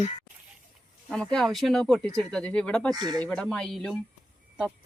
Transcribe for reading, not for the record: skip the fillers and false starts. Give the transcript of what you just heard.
നമുക്ക് ആവശ്യമുണ്ടെങ്കിൽ പൊട്ടിച്ചെടുത്തത്. പക്ഷെ ഇവിടെ പറ്റൂല, ഇവിടെ മയിലും.